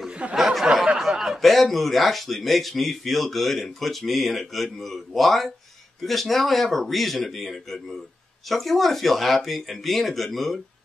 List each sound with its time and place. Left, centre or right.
0.1 s a sound: right
0.9 s snicker: centre
1.4 s speech: centre